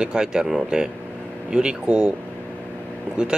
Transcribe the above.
で書いてあるので、よりこう具体。